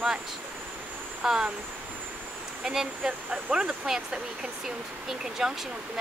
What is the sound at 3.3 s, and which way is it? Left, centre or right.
Speech, right.